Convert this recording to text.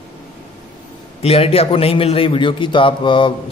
clarity आपको नहीं मिल रही वीडियो की तो आप